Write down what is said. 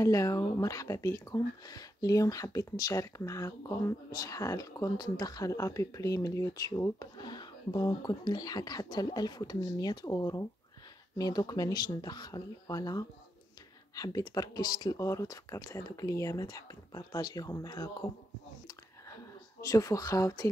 Hello، مرحبا بكم. اليوم حبيت نشارك معاكم شحال كنت ندخل à peu près من اليوتيوب. Bon، كنت نلحق حتى 1800 اورو، mais دوك مانيش ندخل. Voilà، حبيت برك كي شفت الاورو تفكرت هذوك الايامات، حبيت نبارطاجيهم معاكم. شوفوا خاوتي.